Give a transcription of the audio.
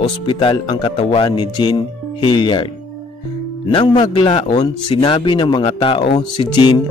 Ospital ang katawan ni Jean Hilliard. Nang maglaon, sinabi ng mga tao si Jean